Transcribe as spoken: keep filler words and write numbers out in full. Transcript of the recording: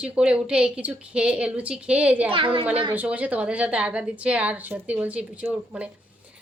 করে উঠে কিছু খেয়ে, লুচি খেয়ে যে এখন মানে বসে বসে তোমাদের সাথে আড্ডা দিচ্ছে। আর সত্যি বলছি প্রচুর মানে।